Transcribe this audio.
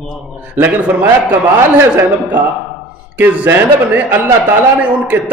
लेकिन फरमाया कमाल है ज़ैनब का कि ज़ैनब ने, अल्लाह ताला ने उनके।